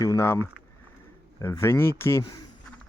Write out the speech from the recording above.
Nam wyniki.